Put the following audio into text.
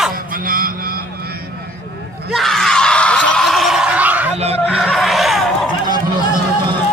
مقابلو.